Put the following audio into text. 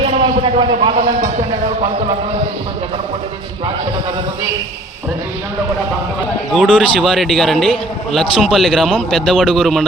గూడూరు శివారెడ్డి గారండి, లక్ష్మంపల్లి గ్రామం, పెద్దవడుగూరు మండలం.